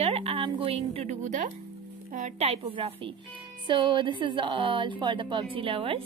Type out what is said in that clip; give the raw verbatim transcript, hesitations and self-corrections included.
Here I am going to do the uh, typography. So this is all for the P U B G lovers.